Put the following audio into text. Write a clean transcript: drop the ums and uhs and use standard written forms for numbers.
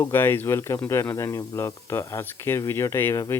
Guys, welcome to another new blog. তো আজকের ভিডিওটা এভাবেই।